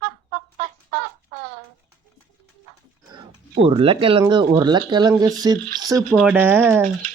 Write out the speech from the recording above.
உருளைக்கிழங்கு உருளைக்கிழங்கு சிப்ஸு போட.